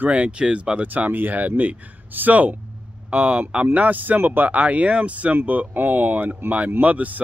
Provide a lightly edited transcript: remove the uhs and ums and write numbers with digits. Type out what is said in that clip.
Grandkids by the time he had me. So I'm not Simba, but I am Simba on my mother's side.